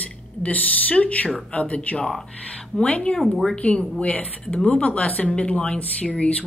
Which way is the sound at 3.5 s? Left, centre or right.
Left.